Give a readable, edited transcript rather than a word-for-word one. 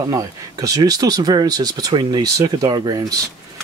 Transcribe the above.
Don't know, because there's still some variances between the circuit diagrams.